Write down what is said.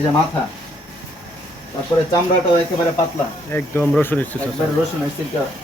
যে মাথা, তারপরে চামড়াটাও একেবারে পাতলা, একদম রসুনের চুষা। একবারে রসুনের সিল্কা।